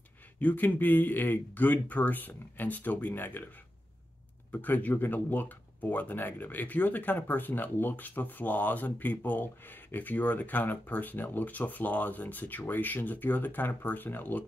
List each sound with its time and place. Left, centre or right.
0.4 s speech: left
4.5 s speech: left